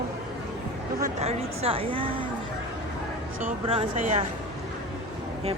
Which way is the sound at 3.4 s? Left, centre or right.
Right.